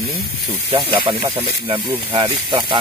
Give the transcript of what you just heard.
Ini sudah 85 sampai 90 hari setelah.